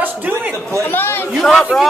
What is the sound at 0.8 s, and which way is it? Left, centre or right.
Speech, left.